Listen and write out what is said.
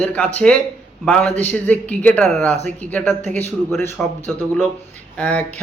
কাছে বাংলাদেশের যে ক্রিকেটাররা আছে, ক্রিকেটার থেকে শুরু করে সব যতগুলো।